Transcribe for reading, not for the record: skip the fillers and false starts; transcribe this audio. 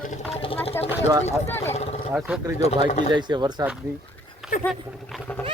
જો આ છોકરી જો ભાગી જાય છે વરસાદની.